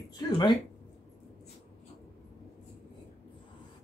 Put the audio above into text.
Excuse me.